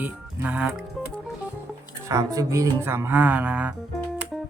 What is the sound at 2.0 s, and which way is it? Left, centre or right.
Speech, centre.